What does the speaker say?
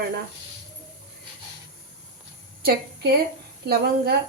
ಚಕ್ಕೆ, ಲವಂಗ.